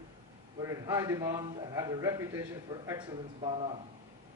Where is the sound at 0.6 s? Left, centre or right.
Centre.